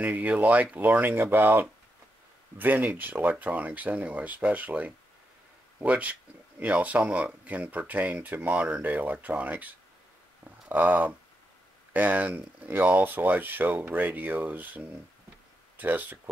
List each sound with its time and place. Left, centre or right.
0.0 s speech: right